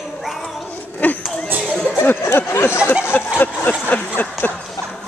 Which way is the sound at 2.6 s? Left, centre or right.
Left.